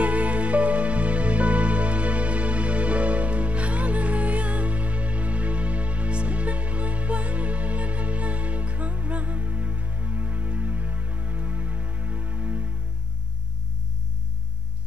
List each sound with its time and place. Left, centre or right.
0.0 s music: right